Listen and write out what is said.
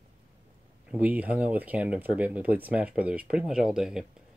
We hung out with Camden for a bit and we played Smash Brothers pretty much all day.